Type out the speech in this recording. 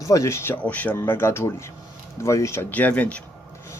28 MJ, 29.